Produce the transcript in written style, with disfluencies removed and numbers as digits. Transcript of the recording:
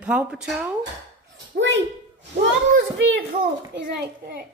Paw Patrol? Wait, Rubble's vehicle is like that.